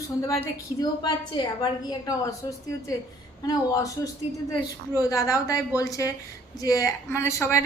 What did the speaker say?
সন্ধ্যেবেলাতে খিদেও পাচ্ছে, আবার কি একটা অস্বস্তি হচ্ছে, মানে অস্বস্তিতে তো পুরো দাদাও তাই বলছে যে মানে সবাই।